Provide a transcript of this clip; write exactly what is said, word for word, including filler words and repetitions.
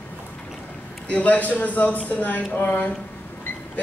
The election results tonight are.